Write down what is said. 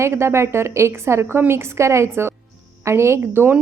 एकदा बॅटर एकसारखं मिक्स करायचं आणि एक 2